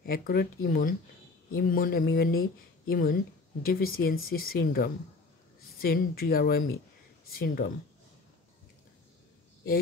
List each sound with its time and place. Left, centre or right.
0.0 s speech: left